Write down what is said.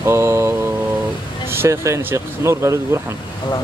Oo sheekheen Sheekh Nuur Baaruud Gurxan.